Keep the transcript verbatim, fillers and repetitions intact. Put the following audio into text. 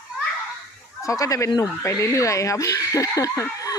เขาก็จะเป็นหนุ่มไปเรื่อยๆครับ